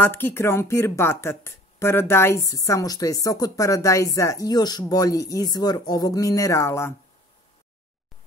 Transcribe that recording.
Slatki krompir, batat, paradajz, samo što je sok od paradajza još bolji izvor ovog minerala.